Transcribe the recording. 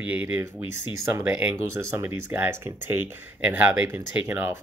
Creative. We see some of the angles that some of these guys can take and how they've been taking off.